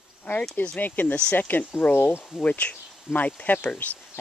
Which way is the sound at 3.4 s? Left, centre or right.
Left.